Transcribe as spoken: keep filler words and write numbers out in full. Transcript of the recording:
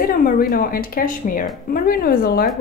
Merino and cashmere. Merino is a light.